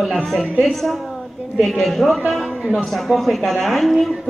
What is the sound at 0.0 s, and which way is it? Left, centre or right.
A woman's voice, centre.